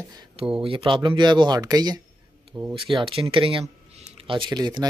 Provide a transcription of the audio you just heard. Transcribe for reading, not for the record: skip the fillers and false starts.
तो ये प्रॉब्लम जो है वो हार्ट का ही है, तो इसकी हार्ट चेंज करेंगे हम। आज के लिए इतना।